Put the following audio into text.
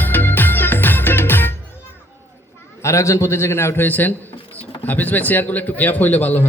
আর একজন প্রতিযোগী আউট হয়েছেন। হাফিজ ভাই, চেয়ারগুলো একটু গ্যাপ হইলে ভালো হয়।